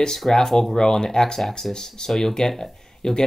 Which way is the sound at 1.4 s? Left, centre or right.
Centre.